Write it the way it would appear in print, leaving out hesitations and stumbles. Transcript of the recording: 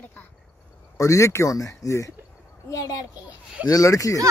और ये कौन है? ये लड़की है। ये लड़की है।